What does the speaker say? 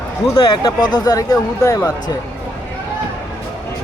হুদায় একটা পথচারীকে হুদায় মারছে।